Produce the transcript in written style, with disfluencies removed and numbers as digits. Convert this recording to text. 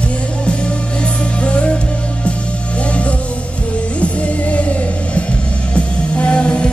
Get a little bit suburban, then go crazy. Hell yeah.